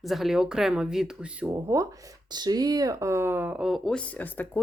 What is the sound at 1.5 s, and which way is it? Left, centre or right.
Speech, right.